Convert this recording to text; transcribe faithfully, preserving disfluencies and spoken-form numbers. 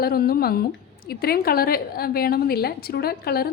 കളറൊന്നും മങ്ങും. ഇത്രയും കളറ് വേണമെന്നില്ല, ഇച്ചിരി കൂടെ കളറ്.